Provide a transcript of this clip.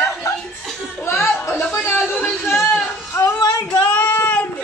Wow! Wala, panalo na siya! Oh my God!